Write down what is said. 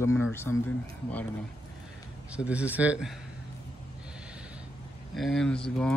Aluminum or something, I don't know. So this is it, and it's gone.